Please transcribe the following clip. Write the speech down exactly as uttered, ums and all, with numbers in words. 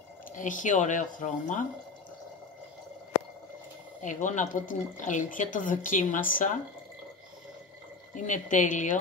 Έχει ωραίο χρώμα. Εγώ να πω την αλήθεια το δοκίμασα. Είναι τέλειο.